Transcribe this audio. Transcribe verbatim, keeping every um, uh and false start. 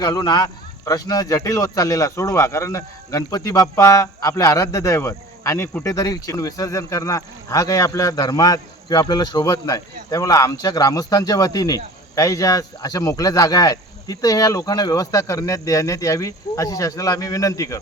घालून हा प्रश्न जटिल होत चाललेला सोडवा, कारण गणपती बाप्पा आपले आराध्य दैवत आणि कुठेतरी चिकन विसर्जन करणं हा काही आपल्या धर्मात किंवा आपल्याला शोभत नाही. त्यामुळे आमच्या ग्रामस्थांच्या वतीने काही ज्या अशा मोकळ्या जागा आहेत तिथे ह्या लोकांना व्यवस्था करण्यात देण्यात यावी अशी शासनाला आम्ही विनंती करतो.